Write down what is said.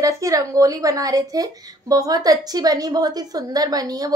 की रंगोली बना रहे थे, बहुत अच्छी बनी, बहुत ही सुंदर बनी है।